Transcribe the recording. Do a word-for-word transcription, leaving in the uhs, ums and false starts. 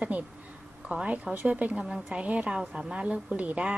สนิท ขอให้เขาช่วยเป็นกำลังใจให้เราสามารถเลิกบุหรี่ได้